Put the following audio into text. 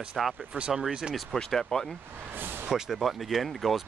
Stop it for some reason, just push that button, push that button again, it goes.